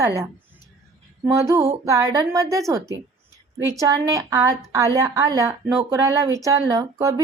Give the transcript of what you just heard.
आल्या. मधू गार्डनमध्येच होती. रिचार्डने आत आल्या आल्या नोकराला विचारलं, कभी.